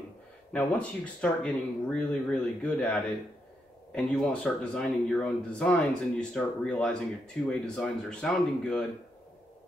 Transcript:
Now, once you start getting really, really good at it, and you want to start designing your own designs, and you start realizing your two-way designs are sounding good,